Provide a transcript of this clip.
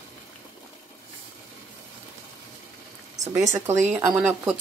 So basically, I'm gonna put